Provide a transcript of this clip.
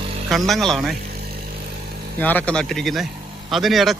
കണ്ടങ്ങളാണേ ഞാറൊക്കെ നട്ടിരിക്കുന്നത്. അതിനിടെ.